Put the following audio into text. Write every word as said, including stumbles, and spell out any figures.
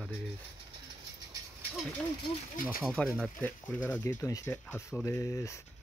です。はい、今ファンファーレになって、これからゲートにして発送です。